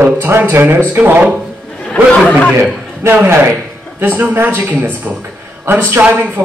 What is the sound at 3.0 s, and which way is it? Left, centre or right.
Speech, right.